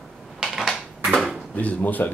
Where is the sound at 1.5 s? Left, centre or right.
Left.